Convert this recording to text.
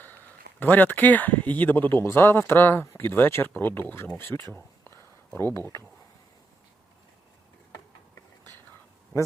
Два рядки, і їдемо додому. Завтра під вечір продовжимо всю цю роботу. Не